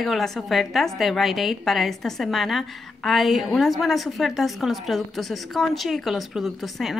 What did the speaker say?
Las ofertas de Rite Aid para esta semana. Hay unas buenas ofertas con los productos Scünci, con los productos.